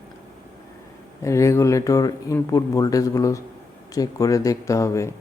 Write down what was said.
Regulator input ভোল্টেজগুলো check করে দেখতে হবে।